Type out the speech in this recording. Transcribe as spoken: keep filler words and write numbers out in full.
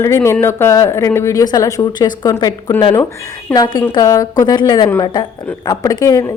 Already నిన్న ఒక రెండు వీడియోస్ అలా షూట్ చేసుకొని పెట్టుకున్నాను. నాకు ఇంకా కుదరలేదనమాట అప్పటికే.